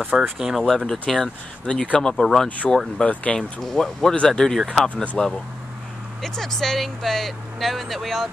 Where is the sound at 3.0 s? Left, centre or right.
Centre.